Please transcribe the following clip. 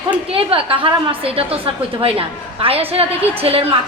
এখন কে বা কাহারা মারছে এটা তো স্যার কইতে হয় না। আয়া সেরা দেখি ছেলের মাথা।